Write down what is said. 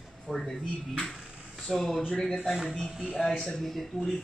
For the DB. So during the time, the DTI submitted two